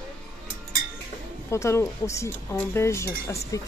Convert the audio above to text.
Pantalon aussi en beige, aspect.